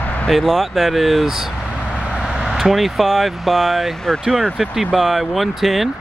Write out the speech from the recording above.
A lot that is 25 by, or 250 by 110.